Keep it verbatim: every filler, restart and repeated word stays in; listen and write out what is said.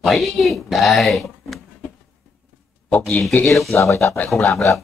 Mấy đây. Không nhìn kỹ lúc giờ bài tập lại không làm được.